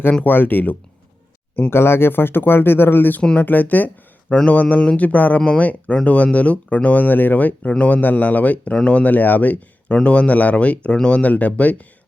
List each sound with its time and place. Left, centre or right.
0.3 s speech: left
1.7 s speech: left
3.3 s speech: left
8.7 s speech: left